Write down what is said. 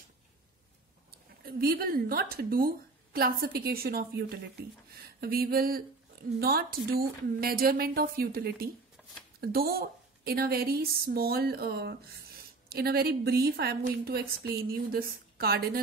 We will not do classification of utility. We will not do measurement of utility, though in a very small, in a very brief, I am going to explain you this cardinal.